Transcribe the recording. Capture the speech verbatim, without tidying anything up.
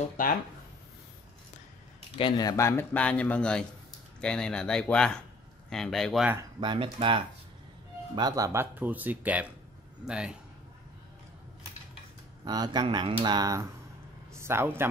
Số tám. Cây này là ba mét ba nha mọi người. Cây này là đai qua, hàng đai qua ba mét ba. Bát là bát Fuji kẹp. Đây. À, cân nặng là sáu trăm.